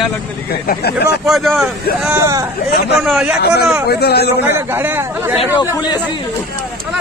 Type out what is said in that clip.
हे बा पैदल, ऑटो न, ऑटो न. पैदल आहे. लोकांच्या गाड्या, फुल एसी.